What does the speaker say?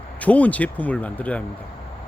좋은 제품을 만들어야 합니다.